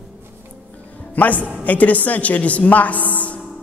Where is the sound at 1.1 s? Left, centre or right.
Left.